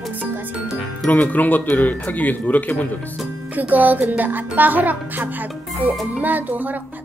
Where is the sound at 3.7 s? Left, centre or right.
Right.